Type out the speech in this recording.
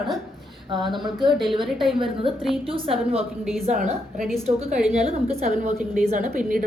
നമ്മൾക്ക് delivery time വരുന്നത് 3 to 7 working days ആണ്. റെഡി സ്റ്റോക്ക് കഴിഞ്ഞാൽ നമുക്ക് 7 വർക്കിംഗ് ഡേയ്സ് ആണ് പിന്നീട്.